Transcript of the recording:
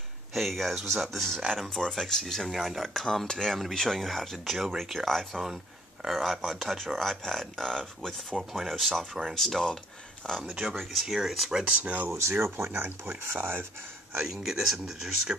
Hey guys, what's up? This is Adam for FX279.com. Today I'm going to be showing you how to jailbreak your iPhone or iPod Touch or iPad with 4.0 software installed. The jailbreak is here. It's Redsn0w 0.9.5. You can get this in the description.